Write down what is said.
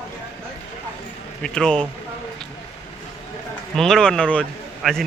મિત્રો, મંગળવારના રોજ આજે.